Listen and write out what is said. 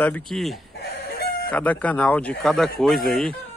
Sabe que cada canal de cada coisa aí.